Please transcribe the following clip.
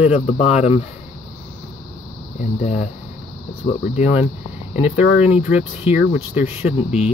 Bit of the bottom, and that's what we're doing. And if there are any drips here, which there shouldn't be,